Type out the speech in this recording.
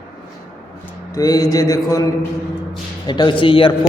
তো এই যে দেখুন, এটা হচ্ছে এয়ারপোর্ট।